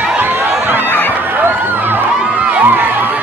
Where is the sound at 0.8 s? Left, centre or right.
Left.